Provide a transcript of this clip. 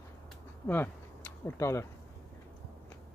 Ah, totale.